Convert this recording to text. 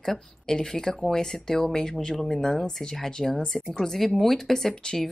Ele fica com esse teor mesmo de luminância, de radiância, inclusive muito perceptível.